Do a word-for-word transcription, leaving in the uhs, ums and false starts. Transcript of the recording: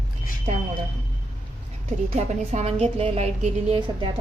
त्यामुळं. तर इथे आपण हे सामान घेतलं आहे. लाईट गेलेली आहे सध्या आता.